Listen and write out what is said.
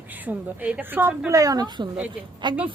সুন্দর, এইটা পিছনটা সবগুলাই অনেক সুন্দর। এই যে একদম।